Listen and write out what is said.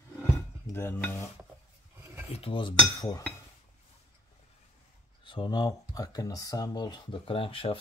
than it was before. So now I can assemble the crankshaft.